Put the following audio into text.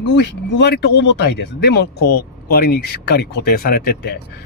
割と重たいです。でも、こう、割にしっかり固定されてて。